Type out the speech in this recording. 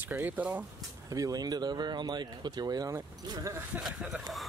Scrape at all? Have you leaned it over on like with your weight on it?